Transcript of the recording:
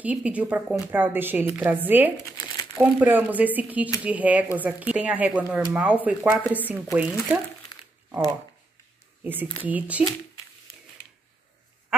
Aqui, pediu pra comprar, eu deixei ele trazer. Compramos esse kit de réguas aqui, tem a régua normal, foi R$ 4,50, ó, esse kit.